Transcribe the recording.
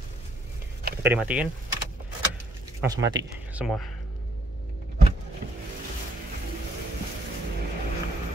Ketika dimatiin, langsung mati semua.